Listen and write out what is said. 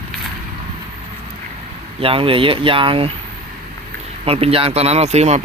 ยางเหลือเยอะยาง มันเป็นยางตอนนั้นเราซื้อมา